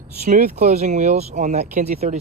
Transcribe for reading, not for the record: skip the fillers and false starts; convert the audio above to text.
Smooth closing wheels on that Kinze